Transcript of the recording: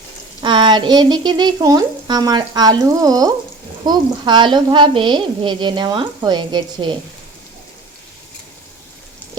আর এদিকে দেখুন আমার আলুও খুব ভালোভাবে ভেজে নেওয়া হয়ে গেছে।